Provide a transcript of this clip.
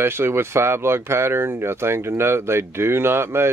Especially with 5 lug pattern, a thing to note, they do not measure.